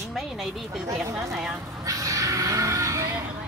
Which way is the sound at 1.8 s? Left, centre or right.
Right.